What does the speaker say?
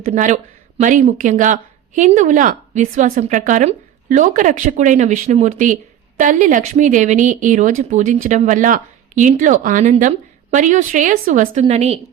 మరీ ముఖ్యంగా హిందువుల విశ్వాసం ప్రకారం లోకరక్షకుడైన విష్ణుమూర్తి తల్లి లక్ష్మీదేవిని ఈ రోజు పూజించడం వల్ల ఇంట్లో ఆనందం మరియు శ్రేయస్సు వస్తుందని.